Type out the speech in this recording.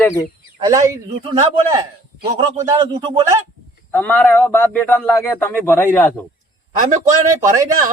છે કે? એટલે એ જૂઠું ના બોલે, છોકરો કોઈ દાડો જૂઠું બોલે? તમારે હવે બાપ બેટાને લાગે તમે ભરાઈ રહ્યા છો. અમે કોઈ નહીં ભરાઈ રહ્યા.